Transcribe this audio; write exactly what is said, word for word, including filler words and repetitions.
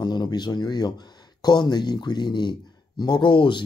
Quando ne ho bisogno io, con gli inquilini morosi.